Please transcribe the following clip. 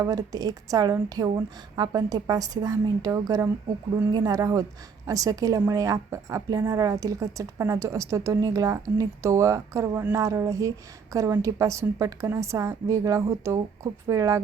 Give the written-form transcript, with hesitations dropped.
वरती एक चाळण ठेवून आपण ते 5 ते 10 मिनटं गरम उकडून घेणार आहोत. असं केल्यामुळे आपल्या नारळातील कच्चटपणा जो असतो तो निघतो व नारळही करवंटीपासून पटकन असा वेगळा होतो. खूप वेळ.